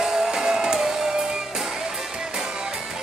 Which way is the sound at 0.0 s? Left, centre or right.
Centre.